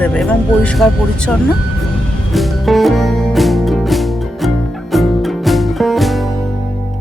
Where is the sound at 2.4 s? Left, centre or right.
Centre.